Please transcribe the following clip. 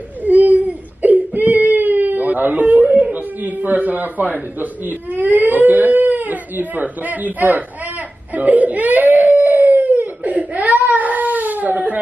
I'll look for it. Just eat first and I'll find it. Just eat. Okay? Just eat first. Just eat first. No, eat. Stop the crying.